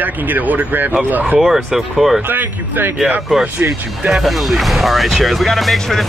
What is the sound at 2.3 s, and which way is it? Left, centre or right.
Speech, right.